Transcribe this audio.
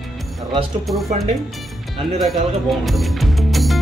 Rust proof అండి, అన్ని రకాలుగా బాగుంటుంది.